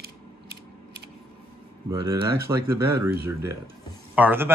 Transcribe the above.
But it acts like the batteries are dead. Are the